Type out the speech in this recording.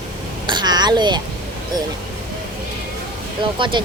ขาเลยอ่ะ เออเนี่ย เราก็จะ